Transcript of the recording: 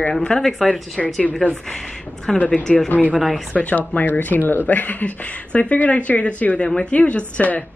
And I'm kind of excited to share too because it's kind of a big deal for me when I switch up my routine a little bit. So I figured I'd share the two of them with you just to